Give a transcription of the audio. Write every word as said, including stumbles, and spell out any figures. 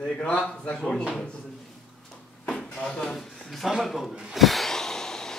Игра закончилась. А это не самое долгое?